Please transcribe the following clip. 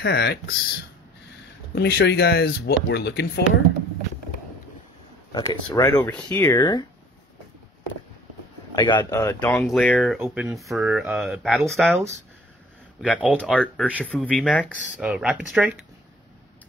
Packs. Let me show you guys what we're looking for. Okay, so right over here, I got Dawnglare open for Battle Styles. We got Alt Art Urshifu VMAX, Rapid Strike.